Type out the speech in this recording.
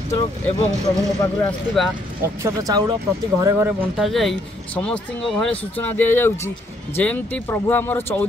ଏବଂ ପ୍ରଭୁଙ୍କ ପାଖରୁ ଆସିଥିବା ଅକ୍ଷତ ଚାଉଳ ପ୍ରତି ଘରେ ଘରେ ବଣ୍ଟାଯାଇ ସମସ୍ତଙ୍କ ଘରେ ସୂଚନା ଦିଆଯାଉଛି, ଯେମିତି ପ୍ରଭୁ ଆମର।